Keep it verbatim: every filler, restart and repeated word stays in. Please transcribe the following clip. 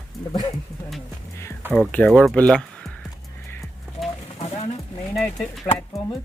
Okay, കുഴപ്പമില്ല. അപ്പോൾ അതാണ് മെയിനായിട്ട് പ്ലാറ്റ്ഫോം.